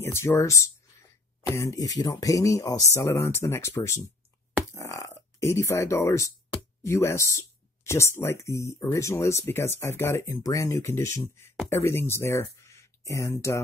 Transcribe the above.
It's yours. And if you don't pay me, I'll sell it on to the next person. $85 US, just like the original is, because I've got it in brand new condition. Everything's there. And